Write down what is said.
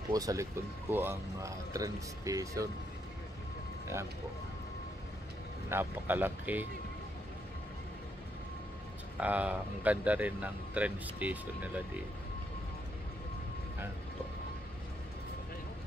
Po sa likod ko ang train station. Ayan po. Napakalaki. Tsaka ang ganda rin ng train station nila dito. Ayan po.